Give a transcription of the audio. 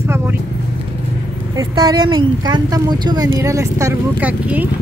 Favorito. Esta área me encanta mucho venir al Starbucks aquí.